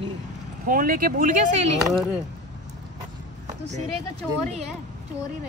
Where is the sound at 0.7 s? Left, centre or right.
Right.